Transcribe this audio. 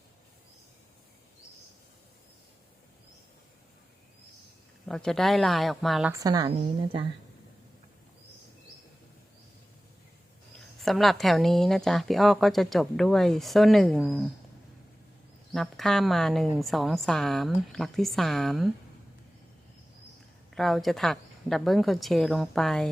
เราจะได้ลายออกมาลักษณะนี้นะจ๊ะ สำหรับแถวนี้นะจ๊ะพี่อ้อก็จะจบด้วยโซ่หนึ่ง นับข้ามมา1 2 3หลักที่3เราจะถัก double crochet ลงไป